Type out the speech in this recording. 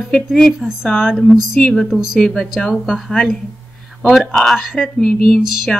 फितने फसाद मुसीबतों से बचाव का हाल है और आखिरत में भी।